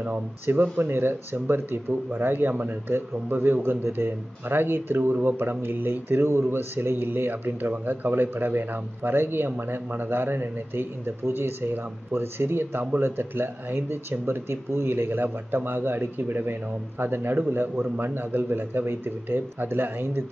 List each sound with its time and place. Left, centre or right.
0.5 s speech: right